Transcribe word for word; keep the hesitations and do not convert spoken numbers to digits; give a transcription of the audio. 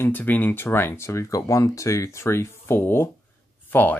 Intervening terrain. So we've got one, two, three, four, five.